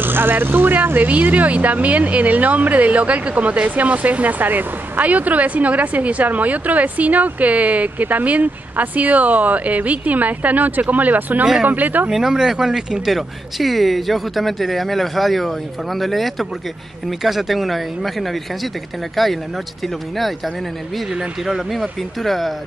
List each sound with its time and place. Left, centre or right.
0.0 s speech: right
12.1 s speech: centre